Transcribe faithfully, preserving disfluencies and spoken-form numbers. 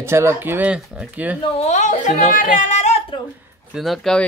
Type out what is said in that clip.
Échalo aquí, ve, aquí ve. No, usted si me no va a regalar otro. Si no cabe.